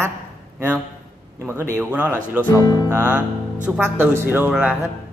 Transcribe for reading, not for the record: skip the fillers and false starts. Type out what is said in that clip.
Nghe không? Nhưng mà cái điệu của nó là xì lô sột đó, xuất phát từ xì lô ra hết.